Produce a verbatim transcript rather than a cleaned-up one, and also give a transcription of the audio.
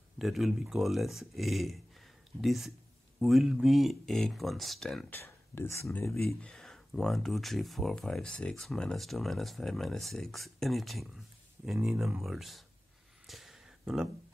That will be called as a. This will be a constant. This may be one, two, three, four, five, six, minus two, minus five, minus six, anything, any numbers. Matlab.